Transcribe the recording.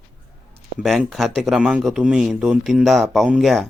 Bank खाते क्रमांक तुम्ही दोन तीनदा पाहून घ्या.